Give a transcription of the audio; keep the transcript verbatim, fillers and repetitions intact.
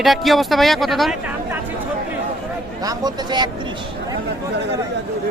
এটা কি অবস্থা ভাইয়া, কত দাম? দাম বলতেছে একত্রিশ।